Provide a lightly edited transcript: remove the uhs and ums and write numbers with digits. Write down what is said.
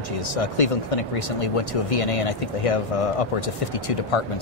Cleveland Clinic recently went to a VNA, and I think they have upwards of 52 departments.